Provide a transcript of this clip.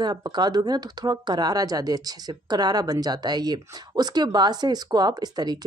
आप पका दोगे ना तो थोड़ा करारा ज़्यादा अच्छे से करारा बन जाता है ये। उसके बाद से इसको आप इस तरीके।